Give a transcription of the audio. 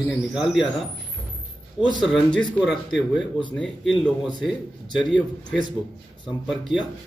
ने निकाल दिया था। उस रंजिश को रखते हुए उसने इन लोगों से जरिए फेसबुक संपर्क किया।